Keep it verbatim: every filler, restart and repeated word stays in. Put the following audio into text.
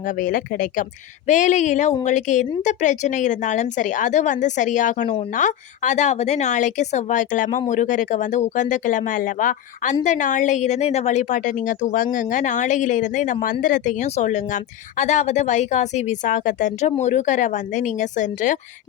வேலை கிடைக்கும். வேலையில் உங்களுக்கு எந்த பிரச்சனை இருந்தாலும் சரி, அது வந்து சரியாகணும்னா, அதாவது நாளைக்கு செவ்வாய்க்கிழமை முருகருக்கு வந்து உகந்த கிழமை அல்லவா, அந்த நாளில் இருந்து இந்த வழிபாட்டை நீங்கள் துவங்குங்க. நாளையிலிருந்து இந்த மந்திரத்தையும் சொல்லுங்க. அதாவது வைகாசி விசாகத்தன்று முருகரை வந்து நீங்கள் சென்று